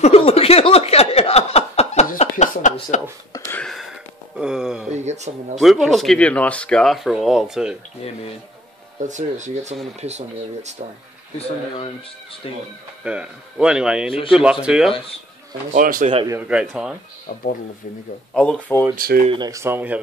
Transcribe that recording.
Look at you. You just piss on yourself. Or you get someone else. Blue bottles give you a nice scar for a while too. Yeah, man. That's serious. You get someone to piss on you, you get stung. Piss on your own sting. Yeah. Well, anyway, Andy, good luck to you. I honestly hope you have a great time. A bottle of vinegar. I look forward to next time we have.